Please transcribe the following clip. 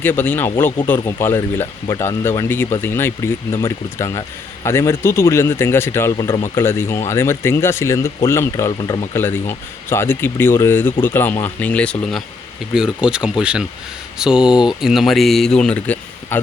பார்த்தீங்கன்னா அவ்வளோ கூட்டம் இருக்கும் பாலருவியில். பட் அந்த வண்டிக்கு பார்த்தீங்கன்னா இப்படி இந்த மாதிரி கொடுத்துட்டாங்க. அதே மாதிரி தூத்துக்குடியிலேருந்து தென்காசி ட்ராவல் பண்ணுற மக்கள் அதிகம். அதே மாதிரி தென்காசிலேருந்து கொல்லம் ட்ராவல் பண்ணுற மக்கள் அதிகம். ஸோ அதுக்கு இப்படி ஒரு இது கொடுக்கலாமா? நீங்களே சொல்லுங்கள். இப்படி ஒரு coach composition. So இந்த மாதிரி இது ஒன்று இருக்குது.